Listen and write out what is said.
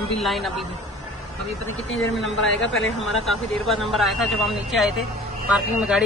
लंबी लाइन अभी भी, अभी पता नहीं कितनी देर में नंबर आएगा। पहले हमारा काफी देर बाद नंबर आया था जब हम नीचे आए थे पार्किंग में गाड़ी।